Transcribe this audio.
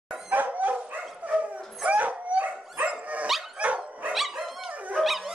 (no speech)